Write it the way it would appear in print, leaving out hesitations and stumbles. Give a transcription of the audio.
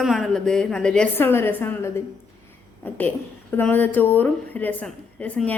രസമാണുള്ളത്, നല്ല രസമുള്ള രസമാണുള്ളത്. ഓക്കെ, അപ്പോൾ നമ്മൾ ചോറും രസം ഞാൻ.